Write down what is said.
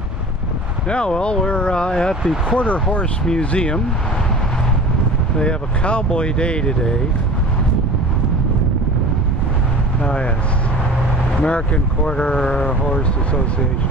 Yeah, well, we're at the Quarter Horse Museum. They have a cowboy day today. Oh, yes. American Quarter Horse Association.